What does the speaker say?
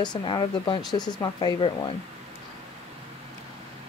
And out of the bunch, this is my favorite one.